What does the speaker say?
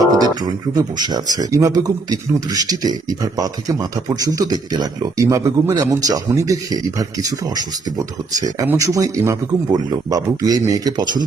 বাবুদের ড্রয়িং রুমে বসে আছে। ইমা বেগম তীক্ষ্ণ দৃষ্টিতে ইভার পা থেকে মাথা পর্যন্ত দেখতে লাগলো। ইমা বেগমের এমন চাহনি দেখে ইভার কিছুটা অস্বস্তি বোধ হচ্ছে। এমন সময় ইমা বেগম বলল, বাবু, তুই এই মেয়েকে পছন্দ